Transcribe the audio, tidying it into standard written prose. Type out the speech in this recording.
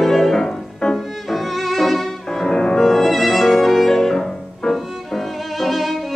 (no speech)